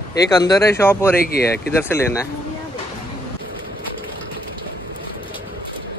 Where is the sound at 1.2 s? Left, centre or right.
Left.